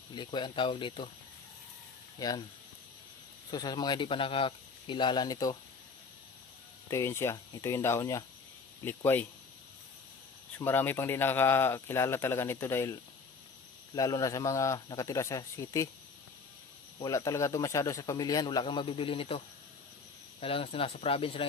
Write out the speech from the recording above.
Likway ang tawag dito. Yan. So sa mga hindi pa nakakilala nito, ito yun siya. Ito yung dahon niya. Likway. So marami pang di nakakilala talaga nito dahil lalo na sa mga nakatira sa city. Wala talaga ito masyado sa pamilyahan. Wala kang mabibili nito. Kailangan nasa province lang.